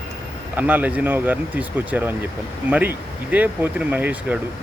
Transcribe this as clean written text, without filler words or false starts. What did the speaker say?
అన్నా లెజినోవా గారిని తీసుకొచ్చారు అని చెప్పాను. మరి ఇదే పోతిన మహేష్ గారు.